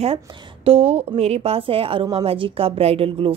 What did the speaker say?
है। तो मेरे पास है अरोमा मैजिक का ब्राइडल ग्लो।